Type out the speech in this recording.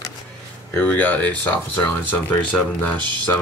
Here we got a Southwest Airlines 737-7.